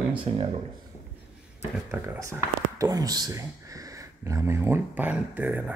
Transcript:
Voy a enseñar hoy esta casa. Entonces, la mejor parte de la